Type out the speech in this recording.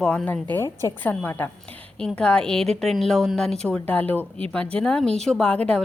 బాగుందంటే చెక్స్ అనమాట. ఇంకా ఏది ట్రెండ్లో ఉందని చూడ్డాలు. ఈ మధ్యన మీషో బాగా డెవలప్.